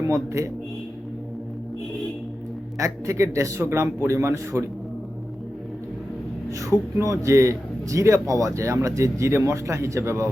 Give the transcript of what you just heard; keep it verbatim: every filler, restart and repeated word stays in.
মধ্যে এক থেকে দেড়শো গ্রাম পরিমাণ শরীর শুকনো যে জিরে পাওয়া যায়, আমরা যে জিরে মশলা হিসেবে।